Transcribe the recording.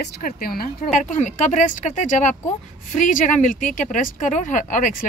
Rest करते हो ना थोड़ा पैर को, हम कब रेस्ट करते हैं? जब आपको फ्री जगह मिलती है कि आप रेस्ट करो और एक्सेलरेट।